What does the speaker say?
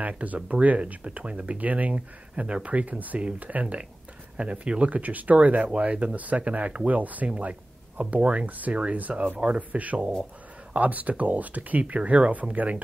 Act is a bridge between the beginning and their preconceived ending. And if you look at your story that way, then the second act will seem like a boring series of artificial obstacles to keep your hero from getting